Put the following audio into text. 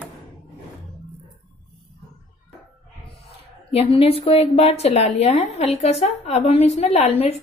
ये हमने इसको एक बार चला लिया है हल्का सा। अब हम इसमें लाल मिर्च